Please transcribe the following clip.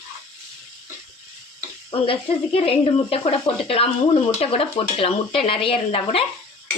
உங்கள் இஷ்டத்துக்கு 2 முட்டை கூட போட்டுக்கலாம், 3 முட்டை கூட போட்டுக்கலாம். முட்டை நிறைய இருந்தால் கூட.